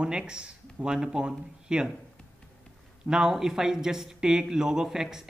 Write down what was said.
X 1 upon here. Now if I just take log of x